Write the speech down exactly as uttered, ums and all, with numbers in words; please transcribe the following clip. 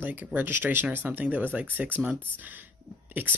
like registration or something that was like six months expired.